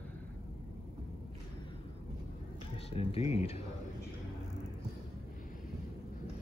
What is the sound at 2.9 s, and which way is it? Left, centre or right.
Speech, centre.